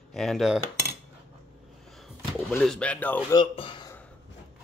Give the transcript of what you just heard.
And open this bad dog up.